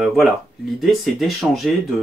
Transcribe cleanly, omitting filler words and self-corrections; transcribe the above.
Voilà, l'idée c'est d'échanger,